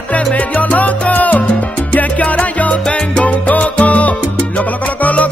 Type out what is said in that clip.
Medio loco, y es que ahora yo tengo un coco. Loco, loco, loco, loco.